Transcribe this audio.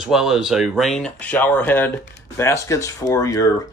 As well as a rain shower head, baskets for your